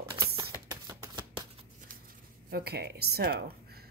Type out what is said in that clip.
Okay, so